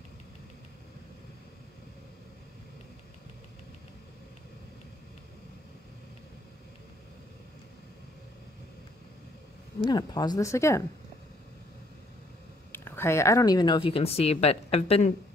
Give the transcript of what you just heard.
I'm gonna pause this again. Okay, I don't even know if you can see, but I've been